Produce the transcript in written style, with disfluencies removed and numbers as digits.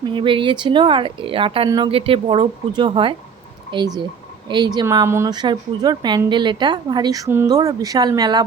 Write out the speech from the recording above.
মেয়ে বেরিয়েছিল। আর 58 গেটে বড় পুজো হয়। এই যে মা মনসার পুজোর প্যান্ডেল, এটা ভারী সুন্দর, বিশাল মেলা।